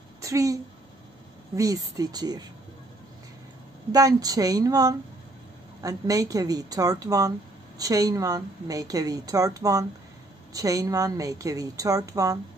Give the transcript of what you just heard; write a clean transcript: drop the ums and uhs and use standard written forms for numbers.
3 V-stitch here. Then chain 1 and make a V third one, chain 1, make a V third one, chain 1, make a V third one.